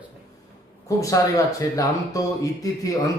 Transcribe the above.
ખૂબ સારી વાત છે. એટલે આમ તો ઇતિથી અંત.